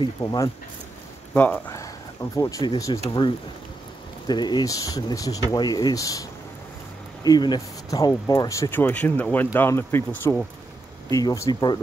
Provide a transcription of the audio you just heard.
People, man. But unfortunately, this is the route that it is, and this is the way it is. Even if the whole Boris situation that went down, if people saw he obviously broke the